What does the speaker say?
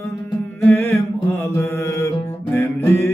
Nem alıp nemli.